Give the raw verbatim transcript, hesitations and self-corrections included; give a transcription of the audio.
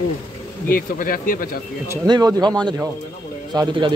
ये एक सौ पचास की है, पचास की है। अच्छा नहीं वो दिखाओ, मांझा दिखाओ सारी तो क्या।